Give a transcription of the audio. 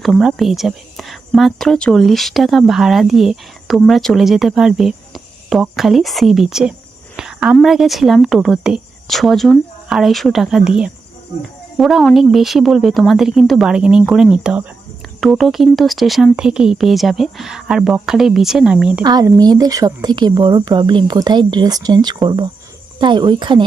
তোমরা পেয়ে যাবে। মাত্র 40 টাকা ভাড়া দিয়ে তোমরা চলে যেতে পারবে বকখালি সি বিচে। আমরা গেছিলাম টোটোতে, ছজন 250 টাকা দিয়ে। ওরা অনেক বেশি বলবে, তোমাদের কিন্তু বার্গেনিং করে নিতে হবে। টোটো কিন্তু স্টেশন থেকেই পেয়ে যাবে আর বকখালির বিচে নামিয়ে দেবে। আর মেয়েদের সব থেকে বড় প্রবলেম, কোথায় ড্রেস চেঞ্জ করব। তাই ওইখানে।